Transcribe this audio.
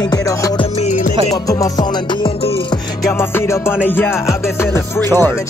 Get a hold of me, living. I put my phone on D&D. Got my feet up on the yacht, I've been feeling free. Charged.